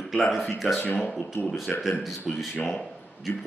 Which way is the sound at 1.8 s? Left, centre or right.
Centre.